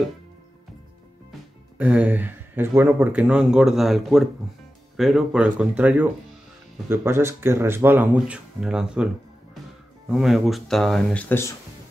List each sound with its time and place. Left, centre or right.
1.8 s speech: centre
10.1 s speech: centre